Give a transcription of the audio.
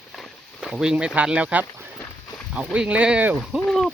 วิ่งไม่ทันแล้วครับ เอาวิ่งเร็ว